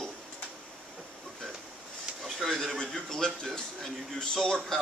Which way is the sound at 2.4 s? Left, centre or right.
Centre.